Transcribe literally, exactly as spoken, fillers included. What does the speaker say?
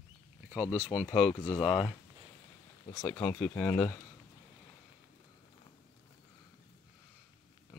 I called this one Po because his eye looks like Kung Fu Panda. And